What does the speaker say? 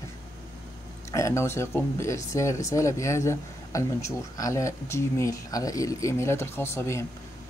أي أنه سيقوم بإرسال رسالة بهذا المنشور على جيميل، على الإيميلات الخاصة بهم.